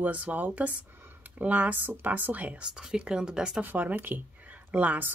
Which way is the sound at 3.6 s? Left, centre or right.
Right.